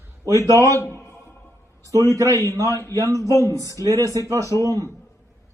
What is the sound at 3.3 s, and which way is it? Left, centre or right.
Speech, left.